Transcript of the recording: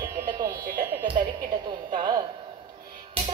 Kidatum kidataka tarikidatum ta.